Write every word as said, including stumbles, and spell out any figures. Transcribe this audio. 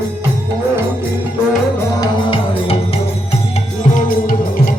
পতিত।